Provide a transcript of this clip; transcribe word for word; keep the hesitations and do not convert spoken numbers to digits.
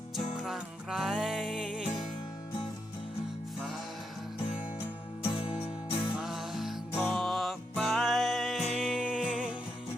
จะคลั่งไคล้ ฝาก ฝากบอกไป